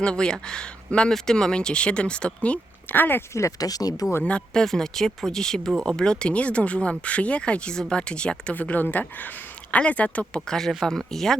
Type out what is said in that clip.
Znowu ja. Mamy w tym momencie 7 stopni, ale chwilę wcześniej było na pewno ciepło. Dzisiaj były obloty, nie zdążyłam przyjechać i zobaczyć, jak to wygląda, ale za to pokażę Wam, jak